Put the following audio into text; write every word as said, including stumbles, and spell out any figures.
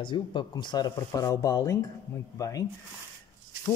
Para começar a preparar o balling, muito bem.